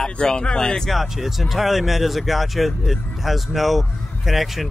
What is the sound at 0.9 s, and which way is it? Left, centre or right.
Speech, centre.